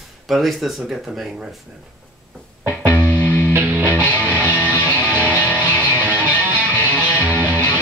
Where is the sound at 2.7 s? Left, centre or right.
Right.